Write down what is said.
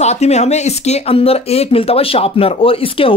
साथ ही में हमें इसके अंदर एक मिलता हुआ शार्पनर और इसके।